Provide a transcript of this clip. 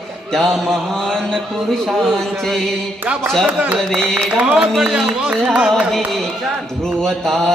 त्या महान पुरुषांचे. शब्द वेडा मीच आहे ध्रुवता.